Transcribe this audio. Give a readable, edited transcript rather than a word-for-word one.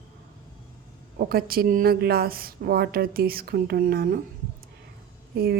ఒక చిన్న glass water తీసుకుంటున్నాను. ఈ